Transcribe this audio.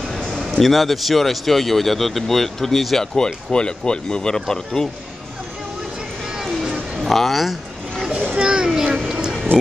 Не надо все расстегивать, а то ты будешь... Тут нельзя, Коль, Коля, Коль, мы в аэропорту. А?